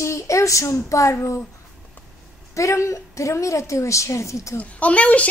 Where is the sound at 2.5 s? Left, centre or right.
Left.